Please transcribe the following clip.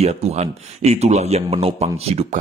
Ya Tuhan, itulah yang menopang hidup kami.